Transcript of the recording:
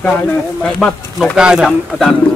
កាយបាត់នៅកាយ อาจารย์.